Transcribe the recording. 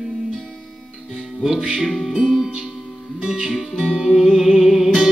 В общем, будь начеку.